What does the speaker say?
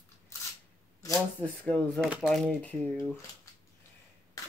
Once this goes up, I need to